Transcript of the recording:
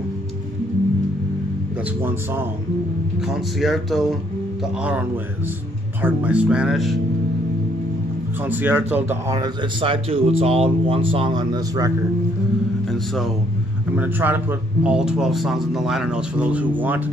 That's one song. Concierto de Aranjuez. Pardon my Spanish. Concierto de Aranjuez. It's side two. It's all one song on this record. And so I'm going to try to put all 12 songs in the liner notes for those who want to.